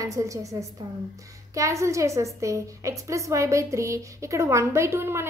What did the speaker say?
Cancel చేసేస్తాను. Cancel చేసేస్తే x plus y by 3, ఇక్కడ 1 బై 2ని మనం.